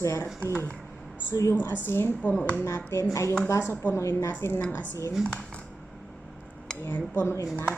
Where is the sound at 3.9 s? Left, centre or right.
Left.